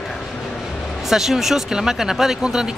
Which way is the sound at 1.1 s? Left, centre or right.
Centre.